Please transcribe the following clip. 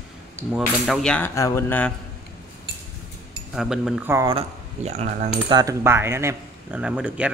Mua bên đấu giá bên kho đó, dạng là người ta trưng bày đó anh em, nên là mới được giá.